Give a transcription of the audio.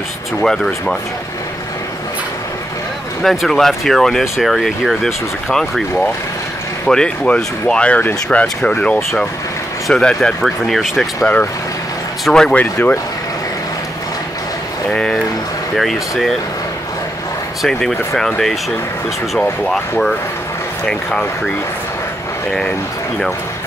To weather as much. And then to the left here on this area here, this was a concrete wall, but it was wired and scratch coated also, so that that brick veneer sticks better. It's the right way to do it. And there you see it. Same thing with the foundation. This was all block work and concrete, and you know,